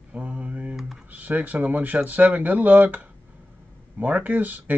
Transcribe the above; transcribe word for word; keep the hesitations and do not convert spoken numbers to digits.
Five, six on the money shot. Seven. Good luck. Marcus.